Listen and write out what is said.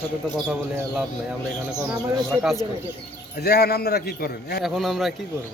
সাথে তো কথা বলে লাভ নাই, আমরা এখানে কর্মচারী, আমরা কাজ করি। যে এখন আপনারা কি করেন? এখন আমরা কি করব?